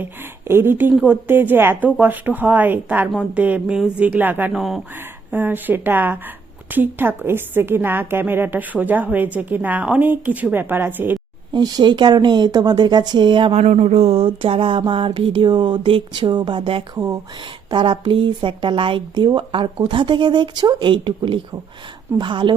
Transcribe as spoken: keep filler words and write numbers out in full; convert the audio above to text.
Editing করতে যে এত কষ্ট হয়, তার মধ্যে মিউজিক লাগানো, সেটা ঠিকঠাক এসছে কি না, ক্যামেরাটা সোজা হয়েছে কি না, অনেক কিছু ব্যাপার আছে। সেই কারণে তোমাদের কাছে আমার অনুরোধ, যারা আমার ভিডিও দেখছো বা দেখো তারা প্লিজ একটা লাইক দিও, আর কোথা থেকে দেখছো এইটুকু লিখো। ভালো।